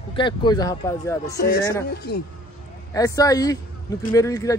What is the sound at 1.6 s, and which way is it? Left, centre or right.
Speech, centre.